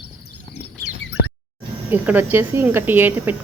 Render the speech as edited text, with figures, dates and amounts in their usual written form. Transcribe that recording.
ఇక్కడ వచ్చేసి ఇంకా టీ అయితే.